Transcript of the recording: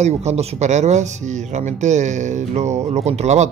Dibujando superhéroes y realmente lo controlaba.